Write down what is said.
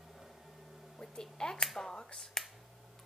With the Xbox,